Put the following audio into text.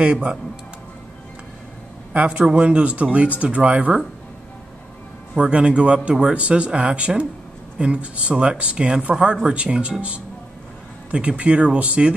Button. After Windows deletes the driver, we're going to go up to where it says Action and select Scan for Hardware Changes. The computer will see the